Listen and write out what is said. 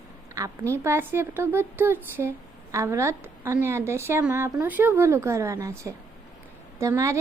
આપણી પાસે તો બધું જ છે. આ વ્રત અને આ દશામાં આપણું શું ભલું કરવાના છે? તમારે.